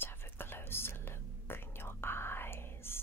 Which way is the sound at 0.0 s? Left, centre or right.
Left.